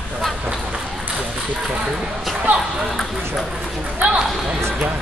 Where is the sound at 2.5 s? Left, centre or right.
Right.